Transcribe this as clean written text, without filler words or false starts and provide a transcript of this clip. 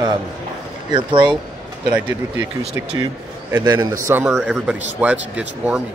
Air Pro that I did with the acoustic tube. And then in the summer, everybody sweats, it gets warm. You